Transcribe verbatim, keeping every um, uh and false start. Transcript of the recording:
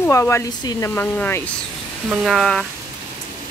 Wawalisin ng mga is, mga.